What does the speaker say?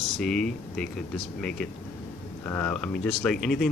See, they could just make it, I mean, just like anything.